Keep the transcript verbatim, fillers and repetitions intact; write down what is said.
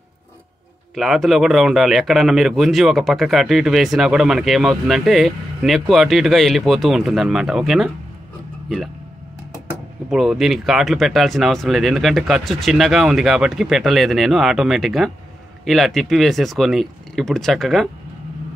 క్లాత్లో కూడా రౌండ్ రావాలి. ఎక్కడన్నా మీరు గుంజి ఒక పక్కకు అటు ఇటు వేసినా కూడా మనకి ఏమవుతుందంటే నెక్కు అటు ఇటుగా వెళ్ళిపోతూ ఉంటుందన్నమాట. ఓకేనా? ఇలా ఇప్పుడు దీనికి కాట్లు పెట్టాల్సిన అవసరం లేదు, ఎందుకంటే ఖర్చు చిన్నగా ఉంది కాబట్టి పెట్టలేదు నేను. ఆటోమేటిక్గా ఇలా తిప్పి వేసేసుకొని ఇప్పుడు చక్కగా.